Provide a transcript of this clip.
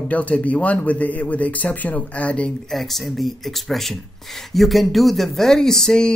Delta B1 with the exception of adding x in the expression. You can do the very same.